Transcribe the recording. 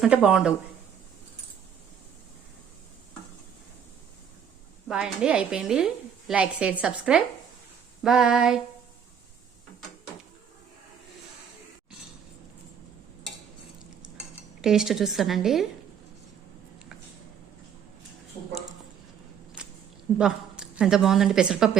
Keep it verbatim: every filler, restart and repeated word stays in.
అంటే బాగుండవు. బాయ్ అండి, అయిపోయింది. Like, share, subscribe. Bye. Taste చూస్తానండి. సూపర్. బా, ఎంత బాగుందండి పెసరపప్పు.